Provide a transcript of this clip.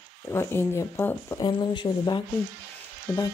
And yeah, and let me show you the back. The back.